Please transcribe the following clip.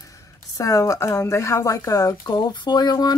So they have like a gold foil on.